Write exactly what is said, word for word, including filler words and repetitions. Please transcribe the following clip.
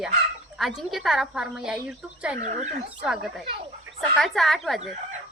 अजिंक्य तारा farm या YouTube चॅनलवर तुमचं स्वागत आहे. सकाळचं आठ वाजले.